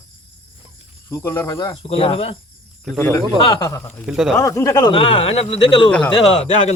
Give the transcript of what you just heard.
সুকল্যার হইবা। শুকল হবে। খেলতে দাও, খেলতে দাও। তুমি গেল। না, আইনা দেখে লো, দেহ দেখা গেল।